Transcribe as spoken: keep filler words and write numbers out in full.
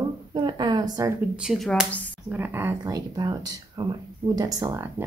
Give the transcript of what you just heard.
I'm gonna uh, start with two drops. I'm gonna add like about, oh my, ooh, that's a lot. No.